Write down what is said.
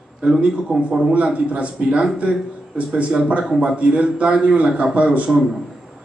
El único con fórmula antitranspirante especial para combatir el daño en la capa de ozono.